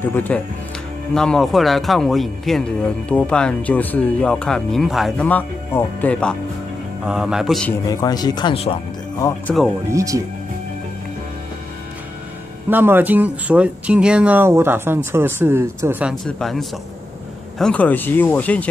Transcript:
对不对？那么会来看我影片的人，多半就是要看名牌的吗？哦，对吧？买不起也没关系，看爽的哦，这个我理解。那么今天呢，我打算测试这三只扳手。很可惜，我先前。